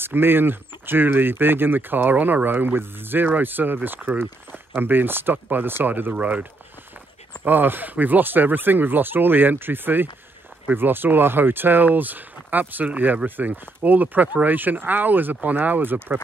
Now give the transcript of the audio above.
Me and Julie being in the car on our own with zero service crew and being stuck by the side of the road. We've lost everything. We've lost all the entry fee. We've lost all our hotels, absolutely everything. All the preparation, hours upon hours of preparation.